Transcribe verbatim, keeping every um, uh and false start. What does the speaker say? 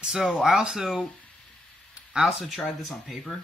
So I also, I also tried this on paper.